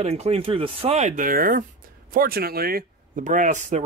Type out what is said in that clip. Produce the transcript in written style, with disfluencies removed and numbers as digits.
And clean through the side there. Fortunately, the brass that